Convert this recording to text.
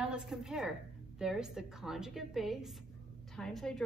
Now let's compare. There's the conjugate base times